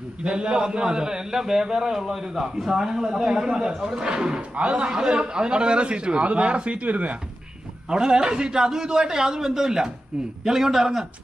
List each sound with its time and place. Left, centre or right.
0.2 s a man's voice: right
4.4 s a man's voice: right
7.9 s a man's voice: centre